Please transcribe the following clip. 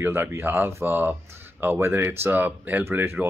That we have, whether it's health related.